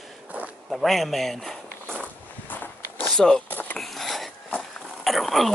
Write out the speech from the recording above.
The Ram Man. So, I don't really